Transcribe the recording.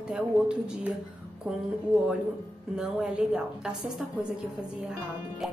Até o outro dia com o óleo não é legal. A sexta coisa que eu fazia errado é